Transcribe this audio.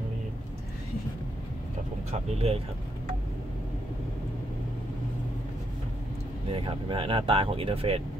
รีบ ครับผมขับเรื่อยๆครับ นี่ครับเห็นไหมหน้าตาของ interface.